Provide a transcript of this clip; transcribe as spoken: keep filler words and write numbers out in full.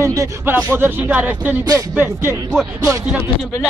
Para poder llegar a este nivel. Ves que puedo enseñarte siempre la